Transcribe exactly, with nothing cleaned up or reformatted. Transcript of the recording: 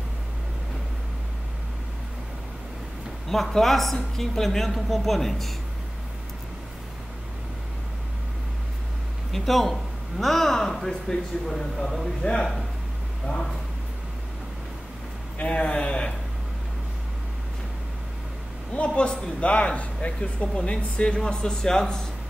Uma classe que implementa um componente. Então, na perspectiva orientada a objeto, tá? É, uma possibilidade é que os componentes sejam associados.